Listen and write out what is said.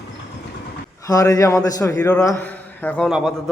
আর এই যে আমাদের সব হিরোরা এখন আপাতত।